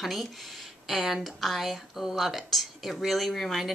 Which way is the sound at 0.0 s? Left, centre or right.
Centre.